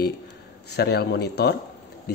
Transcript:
Serial monitor. Di